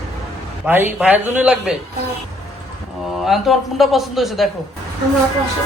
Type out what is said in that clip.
ভাইয়ের জন্যই লাগবে? ও, আর তোমার কোনটা পছন্দ হয়েছে দেখো। আমার পছন্দ।